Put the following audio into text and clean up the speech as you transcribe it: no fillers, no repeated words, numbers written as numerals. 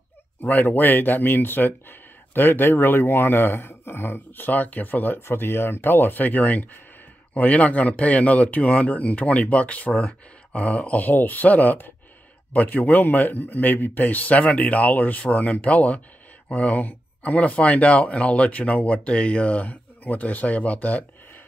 Right away, that means that they really want to sock you for the Impella, figuring, well, you're not going to pay another 220 bucks for a whole setup, but you will maybe pay $70 for an Impella. Well, I'm going to find out, and I'll let you know what they say about that.